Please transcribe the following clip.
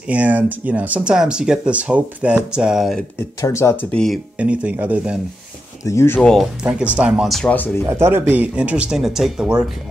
And, you know, sometimes you get this hope that it turns out to be anything other than the usual Frankenstein monstrosity. I thought it'd be interesting to take the work